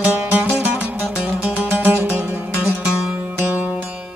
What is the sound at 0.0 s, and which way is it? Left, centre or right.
Music, right.